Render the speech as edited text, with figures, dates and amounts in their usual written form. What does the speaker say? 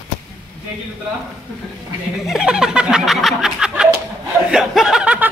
Jackie Luthra.